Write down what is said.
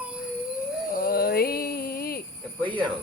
ഓയ്. പൊയ്യാണോ?